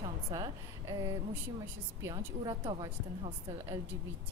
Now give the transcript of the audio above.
Miesiące musimy się spiąć, uratować ten hostel LGBT.